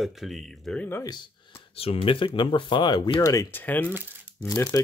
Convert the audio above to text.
Cleave. Very nice. So mythic number 5. We are at a 10 mythic.